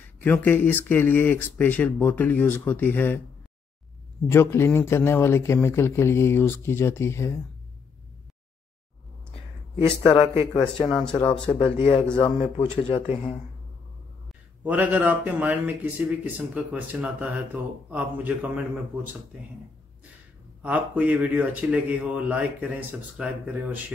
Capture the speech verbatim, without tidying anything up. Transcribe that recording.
क्योंकि इसके लिए एक स्पेशल बोतल यूज़ होती है जो क्लीनिंग करने वाले केमिकल के लिए यूज़ की जाती है। इस तरह के क्वेश्चन आंसर आपसे बल्दिया एग्ज़ाम में पूछे जाते हैं। और अगर आपके माइंड में किसी भी किस्म का क्वेश्चन आता है तो आप मुझे कमेंट में पूछ सकते हैं। आपको ये वीडियो अच्छी लगी हो, लाइक करें, सब्सक्राइब करें और शेयर।